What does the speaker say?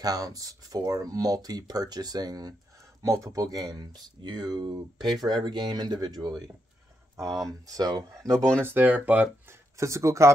Accounts for multi-purchasing multiple games. You pay for every game individually. So no bonus there, but physical copy.